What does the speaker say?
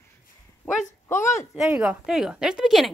Where's, go, there you go. There you go. There's the beginning.